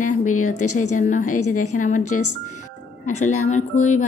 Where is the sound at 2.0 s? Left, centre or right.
Left.